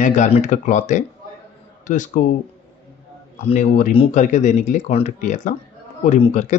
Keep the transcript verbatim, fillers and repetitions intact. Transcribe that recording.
नया गारमेंट का क्लॉथ है, तो इसको हमने वो रिमूव करके देने के लिए कॉन्ट्रैक्ट किया था, वो रिमूव करके।